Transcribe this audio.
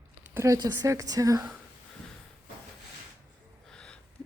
Третя секція.